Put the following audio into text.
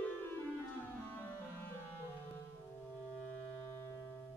(no speech)